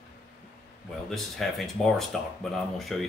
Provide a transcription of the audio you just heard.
Well, this is half-inch bar stock, but I'm going to show you